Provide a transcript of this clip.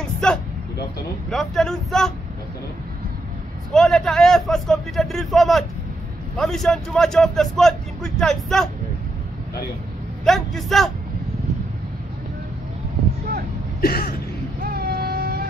Sir. Good afternoon. Good afternoon, sir. Good afternoon. Squad letter F has completed drill format. Permission to march off the squad in quick time, sir. Carry on. Thank you, sir.